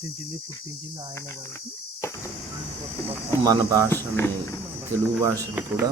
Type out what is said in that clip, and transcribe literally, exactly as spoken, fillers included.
పుట్టించింది పుట్టించింది ఆయన కాబట్టి. మన భాషని, తెలుగు భాషను కూడా.